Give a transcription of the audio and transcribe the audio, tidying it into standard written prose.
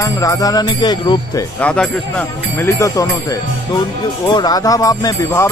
राधा रानी के एक रूप थे, राधा कृष्ण मिलित तनु थे, तो उनकी वो राधा भाव में विभाव।